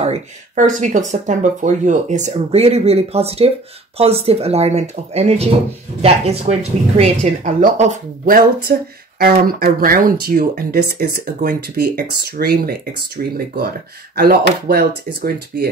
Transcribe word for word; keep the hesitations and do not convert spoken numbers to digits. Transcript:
Sorry, first week of September for you is really, really positive, positive alignment of energy that is going to be creating a lot of wealth um, around you. And this is going to be extremely, extremely good. A lot of wealth is going to be